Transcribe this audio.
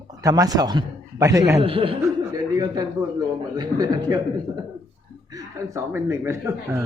ธรรมะสองไปด้วยกัน เดี๋ยวนี้ก็ท่านพูดรวมหมดเลยเดี๋ยว ท่านสองเป็นหนึ่งไปแล้ว